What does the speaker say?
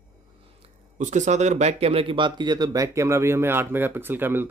उसके साथ अगर बैक कैमरे की बात की जाए तो बैक कैमरा भी हमें 8 मेगापिक्सल का मिलता।